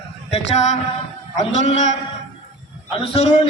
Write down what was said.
त्याच्या आंदोलना अनुसरून.